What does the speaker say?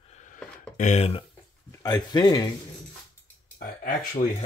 And I think I actually